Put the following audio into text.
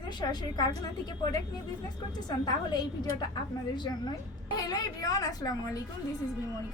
সরাসরি কারখানা থেকে প্রোডাক্ট নিয়ে বিজনেস করতে চান, তাহলে এই ভিডিওটা আপনাদের জন্যই। হ্যালো এভরিওয়ান, আসসালামু আলাইকুম। This is me Monica.